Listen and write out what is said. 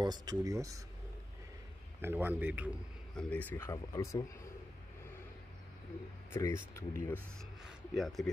Four studios and one bedroom. And this we have also three studios. Yeah, three.